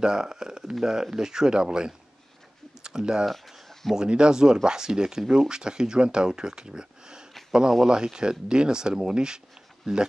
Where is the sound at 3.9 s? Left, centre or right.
Right.